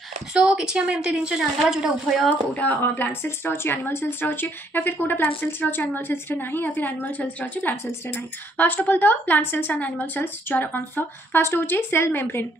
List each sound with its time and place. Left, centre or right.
0.3 s speech: centre
1.6 s speech: centre
2.2 s a woman's voice: left